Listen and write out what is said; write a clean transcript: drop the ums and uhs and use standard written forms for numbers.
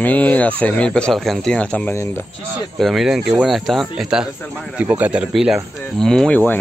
Mira, 6.000 pesos argentinos están vendiendo. Pero miren qué buena está. Está tipo Caterpillar. Muy buena.